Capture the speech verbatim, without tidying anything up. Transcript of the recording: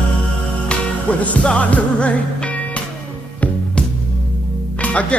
When it's starting to rain, I get.